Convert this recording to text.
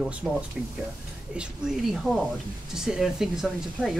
Your smart speaker, it's really hard to sit there and think of something to play.